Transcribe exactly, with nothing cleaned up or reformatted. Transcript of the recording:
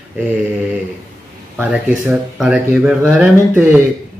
Eh, para que se, para que verdaderamente.